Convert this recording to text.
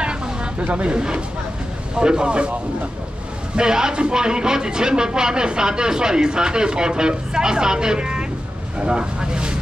这啥物鱼？这土魠。欸，啊，这盘鱼箍1000无半，买三块蒜鱼，三块土魠，啊，三块，来啦。